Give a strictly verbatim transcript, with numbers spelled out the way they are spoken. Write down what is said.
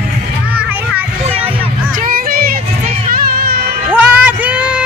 Charlie, say hi. Wadi!